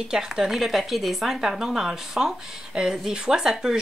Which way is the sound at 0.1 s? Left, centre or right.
Centre.